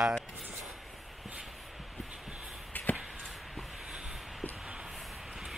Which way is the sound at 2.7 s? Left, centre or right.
Left.